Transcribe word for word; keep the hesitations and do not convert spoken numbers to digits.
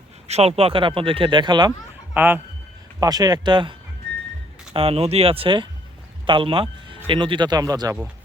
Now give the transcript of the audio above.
স্বল্প আকারে আপনাদেরকে দেখালাম। আর পাশে একটা নদী আছে তালমা, এই নদীটাতে আমরা যাব।